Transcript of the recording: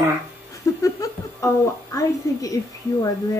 Oh, I think if you are there.